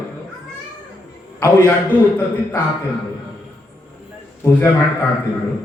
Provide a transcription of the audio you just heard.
ಅವು ಎರಡು ಉತ್ತತ್ತಿ ತಾ ತಿಂದ್ರು, ಪೂಜೆ ಮಾಡಿ ತಾ ತಿಂದ್ರು.